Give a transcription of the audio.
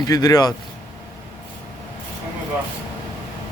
Підряд. Ну да.